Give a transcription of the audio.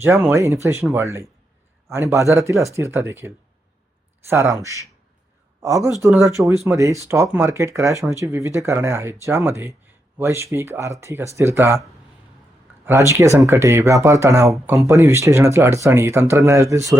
ज्यामुळे इन्फ्लेशन वाढले आणि बाजारातील अस्थिरता देखील. सारांश: ऑगस्ट 2024मध्ये stock market crash होण्याची विविध कारणे आहेत, ज्यामध्ये वैश्विक आर्थिक अस्थिरता, राजकीय संकटे, व्यापार तणाव, कंपनी विश्लेषणातील अडचणी, तंत्रज्ञानातील.